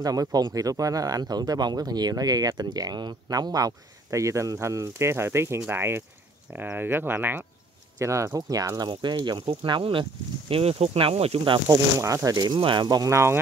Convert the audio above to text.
Ta mới phun thì lúc đó nó ảnh hưởng tới bông rất là nhiều, nó gây ra tình trạng nóng bông. Tại vì tình hình cái thời tiết hiện tại rất là nắng, cho nên là thuốc nhện là một cái dòng thuốc nóng nữa. Nếu thuốc nóng mà chúng ta phun ở thời điểm mà bông non á.